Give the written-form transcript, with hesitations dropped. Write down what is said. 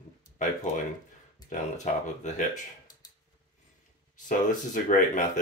by pulling down the top of the hitch. So this is a great method.